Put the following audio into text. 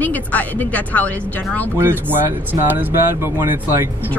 I think that's how it is in general. When it's wet, it's not as bad, but when it's like